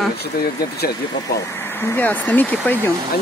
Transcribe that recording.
Что-то не отвечает, где пропал. Ясно. Микки, пойдем.